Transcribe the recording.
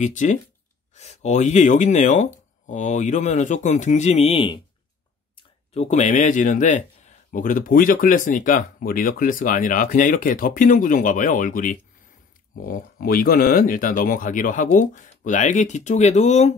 있지? 이게 여기 있네요. 이러면은 조금 등짐이 조금 애매해지는데, 뭐 그래도 보이저 클래스니까 뭐 리더 클래스가 아니라 그냥 이렇게 덮이는 구조인가 봐요, 얼굴이. 뭐 이거는 일단 넘어가기로 하고, 뭐 날개 뒤쪽에도